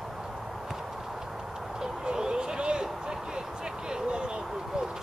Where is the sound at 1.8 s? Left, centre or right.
Centre.